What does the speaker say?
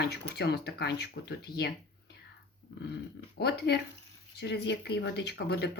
В цьому стаканчику тут є отвір, через який водичка буде.